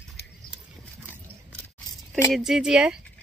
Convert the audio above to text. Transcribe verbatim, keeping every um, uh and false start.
तो ये जीजी है।